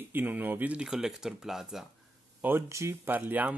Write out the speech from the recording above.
In un nuovo video di Collector Plaza. Oggi parliamo